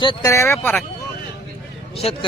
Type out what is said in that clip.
शेतकरी आहे, व्यापार आहे? शेतकरी.